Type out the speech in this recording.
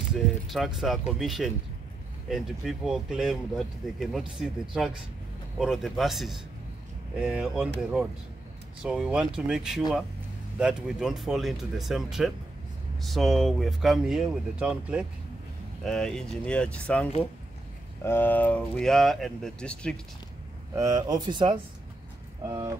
The trucks are commissioned and people claim that they cannot see the trucks or the buses on the road. So we want to make sure that we don't fall into the same trap. So we have come here with the town clerk, Engineer Chisango. We are and the district officers.